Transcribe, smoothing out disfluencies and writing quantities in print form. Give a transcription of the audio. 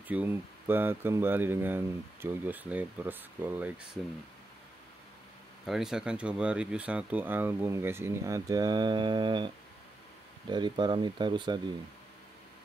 Jumpa kembali dengan Jojo Slepers Collection. Kali ini saya akan coba review satu album guys. Ini ada dari Paramitha Rusady.